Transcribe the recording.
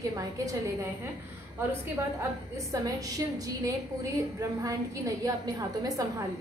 के मायके चले गए हैं और उसके बाद अब इस समय शिव जी ने पूरी ब्रह्मांड की नैया अपने हाथों में संभाल ली।